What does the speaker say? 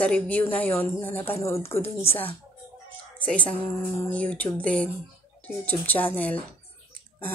Review na yon na napanood ko dun sa isang YouTube din, YouTube channel.